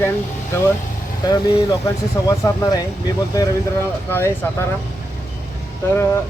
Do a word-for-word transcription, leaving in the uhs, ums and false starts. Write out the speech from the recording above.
Stand जवळ. तर मी लोकांशी संवाद साधणार आहे. मी बोलतोय रवींद्र काळे, सातारा. तर.